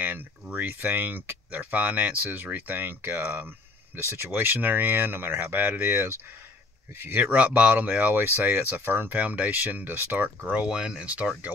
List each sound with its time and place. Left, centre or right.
0.0 s speech: right
7.3 s speech: centre
10.6 s speech: centre